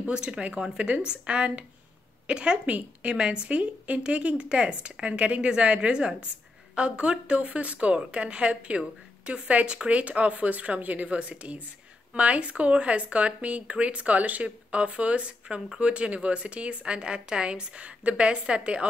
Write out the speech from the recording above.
Boosted my confidence and it helped me immensely in taking the test and getting desired results. A good TOEFL score can help you to fetch great offers from universities. My score has got me great scholarship offers from good universities and at times the best that they